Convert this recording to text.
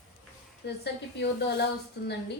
ఇది వచ్చేసరికి ప్యూర్ డోలా వస్తుందండి.